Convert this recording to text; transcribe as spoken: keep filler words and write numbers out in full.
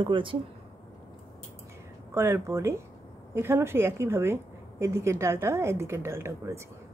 করেছি। করার পরে এখানেও সেই একইভাবে এদিকের ডালটা এদিকের ডালটা করেছি।